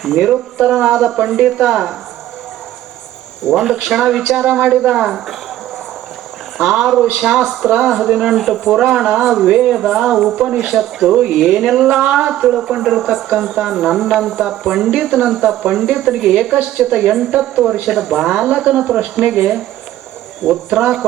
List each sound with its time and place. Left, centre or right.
0.0 s speech: centre
3.5 s speech: centre
6.6 s speech: centre